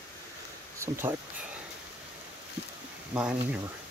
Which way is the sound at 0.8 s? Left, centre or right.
Centre.